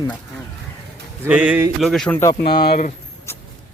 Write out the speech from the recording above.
না। এই লোকেশনটা আপনার।